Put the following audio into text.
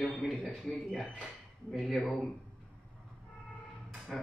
मेरी लक्ष्मी थी यार, मेरे लिए वो।